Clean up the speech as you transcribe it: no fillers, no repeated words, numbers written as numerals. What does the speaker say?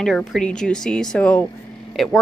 Are pretty juicy, so it works.